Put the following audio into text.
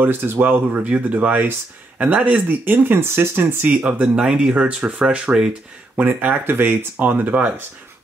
Noticed as well who reviewed the device, and that is the inconsistency of the 90 hertz refresh rate when it activates on the device.